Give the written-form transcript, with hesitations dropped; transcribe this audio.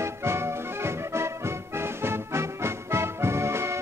(no speech)